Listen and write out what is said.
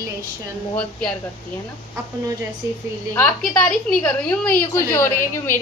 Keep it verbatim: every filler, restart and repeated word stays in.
बहुत प्यार करती है ना, अपनों जैसी फीलिंग। आपकी तारीफ नहीं कर रही हूँ मैं, ये कुछ हो रही है कि मेरी।